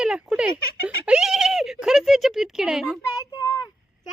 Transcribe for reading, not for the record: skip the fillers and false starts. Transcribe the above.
कुठे? ऐ, खरंच या चपलीत किडा आहे.